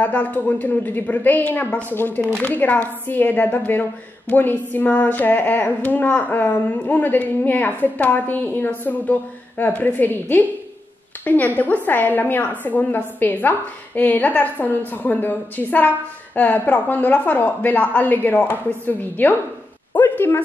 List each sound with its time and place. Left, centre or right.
0.0 s speech: centre